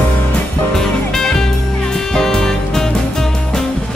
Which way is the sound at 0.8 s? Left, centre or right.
Centre.